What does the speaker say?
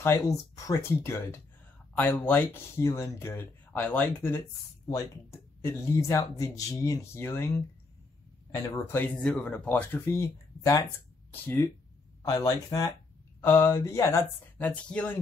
Title's pretty good. I like Healin' Good. I like that it's like, it leaves out the G in healing and it replaces it with an apostrophe. That's cute. I like that. But yeah, that's Healin'